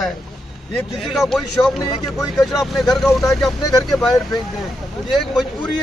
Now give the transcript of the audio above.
ये किसी का कोई शौक नहीं है कि कोई कचरा अपने घर का उठा के अपने घर के बाहर फेंक दे। ये एक मजबूरी।